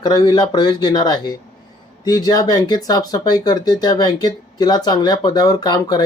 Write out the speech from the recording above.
11वीला प्रवेश घेणार आहे. ती ज्या बँकेत साफसफाई करते त्या बँकेत तिला चांगल्या पदावर काम करायचे.